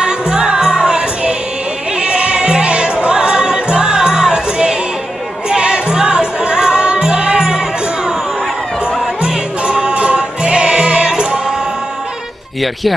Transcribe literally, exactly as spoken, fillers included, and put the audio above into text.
Η αρχαία